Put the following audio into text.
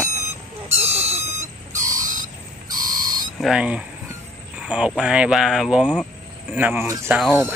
Đây 1 2 3 4 5 6.